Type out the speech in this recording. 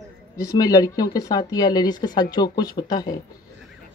जिसमें लड़कियों के साथ या लेडीज़ के साथ जो कुछ होता है।